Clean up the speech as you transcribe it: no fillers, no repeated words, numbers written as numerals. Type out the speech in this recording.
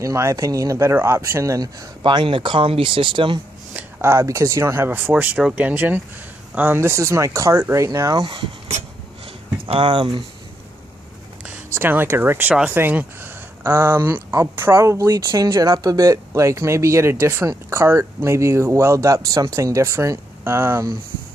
In my opinion, a better option than buying the KombiSystem because you don't have a four-stroke engine. This is my cart right now. It's kind of like a rickshaw thing. I'll probably change it up a bit, like maybe get a different cart, maybe weld up something different.